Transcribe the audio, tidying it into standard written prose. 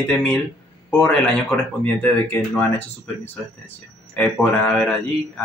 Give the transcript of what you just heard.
20.000 por el año correspondiente de que no han hecho su permiso de extensión. Podrán ver allí.